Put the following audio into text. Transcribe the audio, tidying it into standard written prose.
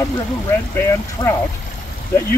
River Redband trout that you